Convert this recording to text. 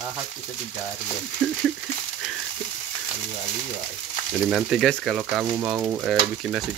Jadi nanti guys, kalau kamu mau bikin nasi.